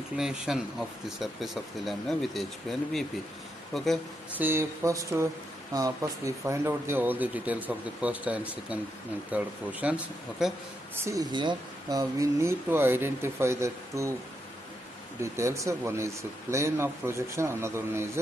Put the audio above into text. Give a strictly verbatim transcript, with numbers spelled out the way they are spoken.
Inclination of the surface of the lamina with H P and V P. Okay, see, first uh, first we find out the all the details of the first and second and third portions. Okay, see here, uh, we need to identify the two details. One is plane of projection, another one is.